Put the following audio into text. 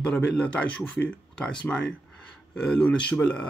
بيقول لها تعي شوفي وتعي اسمعي لون الشبل.